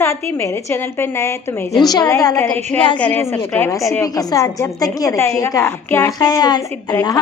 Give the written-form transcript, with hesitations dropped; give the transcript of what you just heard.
साथ ही मेरे चैनल पे नए हैं तो मेरे चैनल को लाइक करें, शेयर करें, सब्सक्राइब करें रेसिपी के साथ। जब तक के रखिएगा अपना ख्याल। अल्लाह।